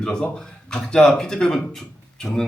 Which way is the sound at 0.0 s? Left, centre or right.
Centre.